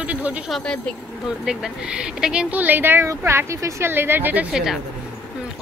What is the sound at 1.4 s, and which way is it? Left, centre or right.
A woman's voice, centre.